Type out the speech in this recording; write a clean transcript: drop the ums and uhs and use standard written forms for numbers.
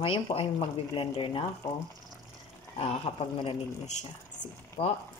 Ngayon po ay magbe-blender na ako kapag malamig na siya. Sige po.